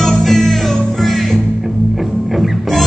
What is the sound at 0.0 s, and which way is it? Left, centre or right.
Music, centre.